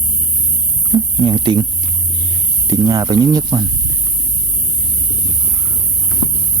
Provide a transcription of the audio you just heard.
อย่างติง ติงหญ้าไปยึกๆมัน